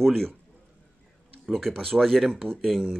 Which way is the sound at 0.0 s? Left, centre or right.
Centre.